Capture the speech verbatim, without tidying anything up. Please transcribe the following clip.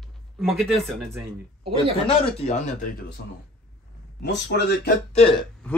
負けてんすよね、全員に。いや、ペナルティーあんねやったらいいけど、そのもしこれで蹴って。